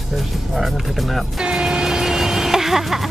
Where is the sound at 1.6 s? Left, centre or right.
Centre.